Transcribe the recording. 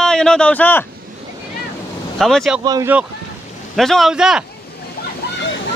Iano da·osa. Ka·machi aokba ong·jok. Na·song auja?